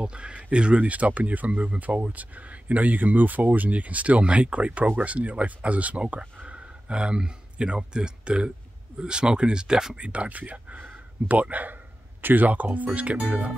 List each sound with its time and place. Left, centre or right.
0.0 s speech: right
9.9 s speech: right